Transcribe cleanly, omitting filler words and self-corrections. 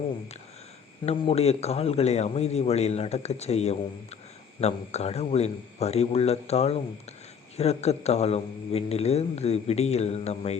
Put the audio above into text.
நம்முடைய கால்களை அமைதி வழியில் நடக்கச் செய்யவும் நம் கடவுளின் பரிவுள்ளத்தாலும் இரக்கத்தாலும் விண்ணிலிருந்து விடியல் நம்மை.